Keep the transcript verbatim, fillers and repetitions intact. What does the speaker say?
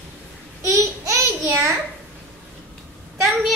Y ella también.